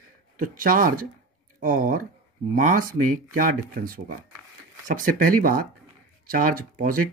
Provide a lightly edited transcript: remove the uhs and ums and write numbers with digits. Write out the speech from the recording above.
तो चार्ज और मास में क्या डिफरेंस होगा? सबसे पहली बात, चार्ज पॉजिटिव।